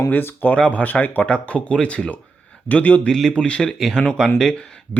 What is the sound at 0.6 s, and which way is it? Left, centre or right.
Speech, left.